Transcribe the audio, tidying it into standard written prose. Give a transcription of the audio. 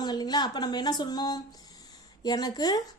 இல்லைங்களா? அப்போ நம்ம என்ன சொல்லணும்? எனக்கு